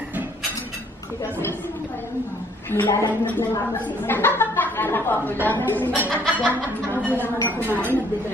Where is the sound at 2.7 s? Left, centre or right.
Left.